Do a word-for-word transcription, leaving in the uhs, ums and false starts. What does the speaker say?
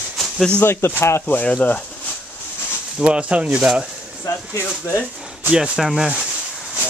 This is like the pathway, or the, what I was telling you about. Is that the Caleb's Bay? Yes, down there.